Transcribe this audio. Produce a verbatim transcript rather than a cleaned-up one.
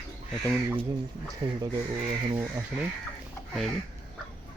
একটা মুরগি কিনছেন ছয়শো টাকা, ও এখনও আসে নাই, মেবি।